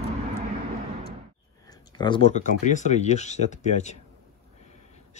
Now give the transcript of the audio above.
Разборка компрессора E65.